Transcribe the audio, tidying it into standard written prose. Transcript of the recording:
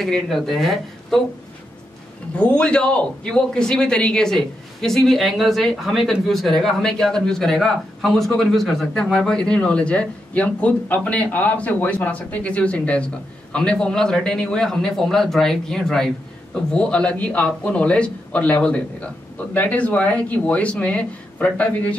Create करते हैं, तो भूल जाओ कि वो किसी भी तरीके से किसी भी एंगल से हमें कंफ्यूज करेगा। हमें क्या कंफ्यूज करेगा, हम उसको कंफ्यूज कर सकते हैं। हमारे पास इतनी नॉलेज है कि हम खुद अपने आप से वॉइस बना सकते हैं किसी भी सेंटेंस का। हमने फॉर्मूलाज रटे नहीं हुए, हमने फॉर्मूला ड्राइव किए हैं, ड्राइव, तो वो अलग ही आपको नॉलेज और लेवल दे देगा। तो that is why कि वॉइस में रट्टाफिकेशन।